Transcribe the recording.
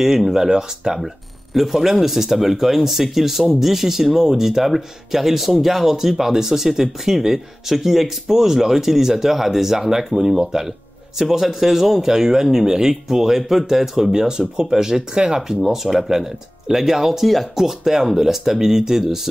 Une valeur stable. Le problème de ces stablecoins, c'est qu'ils sont difficilement auditables car ils sont garantis par des sociétés privées, ce qui expose leurs utilisateurs à des arnaques monumentales. C'est pour cette raison qu'un yuan numérique pourrait peut-être bien se propager très rapidement sur la planète. La garantie à court terme de la stabilité de ce